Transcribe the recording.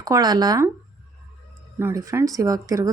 ಅಂಟ್ಕೊಳ್ಳಲ್ಲ. ನೋಡಿ ಫ್ರೆಂಡ್ಸ್, ಇವಾಗ.